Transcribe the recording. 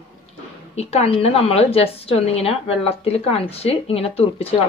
ഈ കണ്ണ് നമ്മൾ ജസ്റ്റ് ഒന്നിങ്ങനെ വെള്ളത്തിൽ കാണിച്ച് ഇങ്ങനെ തുറപ്പിച്ച്.